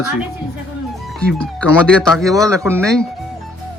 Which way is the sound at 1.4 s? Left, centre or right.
Centre.